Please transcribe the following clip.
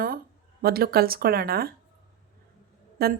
ಮೊದಲು ಕಲಿಸ್ಕೊಳ್ಳೋಣ. ನಂತರ.